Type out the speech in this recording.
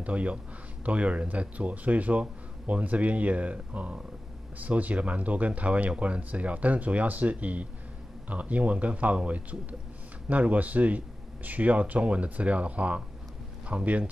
都有人在做，所以说我们这边也收集了蛮多跟台湾有关的资料，但是主要是以英文跟法文为主的。那如果是需要中文的资料的话，旁边。